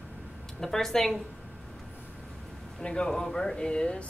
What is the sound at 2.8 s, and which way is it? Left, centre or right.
A woman's voice, centre.